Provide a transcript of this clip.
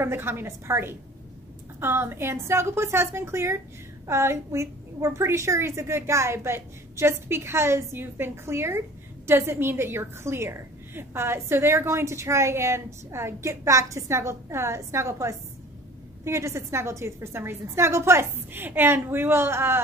From the Communist Party. And Snagglepuss has been cleared. We're pretty sure he's a good guy, but just because you've been cleared doesn't mean that you're clear. So they are going to try and get back to Snagglepuss. I think I just said Snaggletooth for some reason. Snagglepuss! And we will